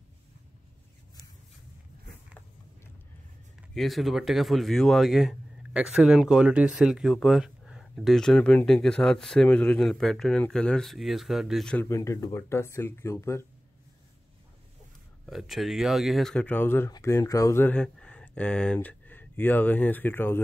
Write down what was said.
ये इसके दुपट्टे का फुल व्यू आ गया, excellent quality silk के ऊपर डिजिटल प्रिंटिंग के साथ, same as original pattern and colours. ये इसका डिजिटल प्रिंटेड दुपट्टा सिल्क के ऊपर। अच्छा जी, ये आ गया है इसका trouser, plane trouser है एंड ये आ गए हैं इसके ट्राउज़र।